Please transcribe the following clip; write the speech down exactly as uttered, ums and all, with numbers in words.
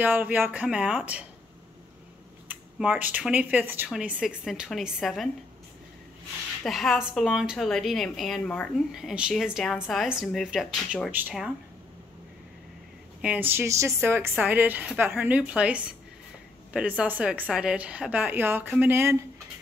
All of y'all come out March twenty-fifth, twenty-sixth, and twenty-seventh. The house belonged to a lady named Ann Martin, and she has downsized and moved up to Georgetown. And she's just so excited about her new place, but is also excited about y'all coming in.